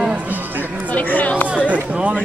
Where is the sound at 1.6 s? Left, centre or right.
Right.